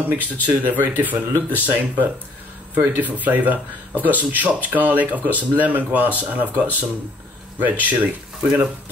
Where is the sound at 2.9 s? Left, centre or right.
Right.